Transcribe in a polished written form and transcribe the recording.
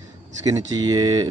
इसके नीचे ये।